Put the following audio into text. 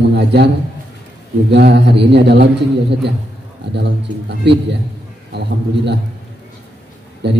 Mengajar juga hari ini ada launching ya Ustaz ya, ada launching tahfidz ya. Alhamdulillah. Dan